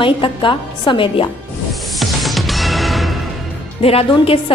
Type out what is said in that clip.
मई तक का समय दिया। देहरादून के